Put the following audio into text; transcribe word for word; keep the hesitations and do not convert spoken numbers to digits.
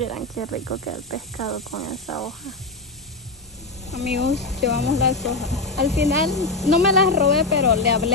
Miren qué rico queda el pescado con esa hoja. Amigos, llevamos las hojas. Al final no me las robé, pero le hablé.